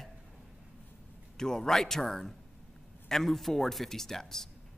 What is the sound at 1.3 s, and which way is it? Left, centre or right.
A man's voice, centre.